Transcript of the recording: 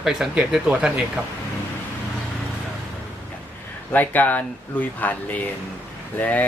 ไปสังเกตด้วยตัวท่านเองครับ รายการลุยผ่านเลนและ